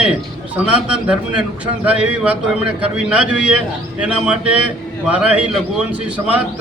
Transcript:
સનાતન ધર્મને નુકસાન થાય એવી વાતો એમણે કરવી ના જોઈએ. એના માટે વારાહી લઘુવંશી સમાજ.